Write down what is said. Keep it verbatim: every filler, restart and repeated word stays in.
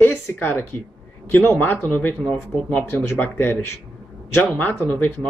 Esse cara aqui, que não mata noventa e nove vírgula nove por cento das bactérias, já não mata noventa e nove.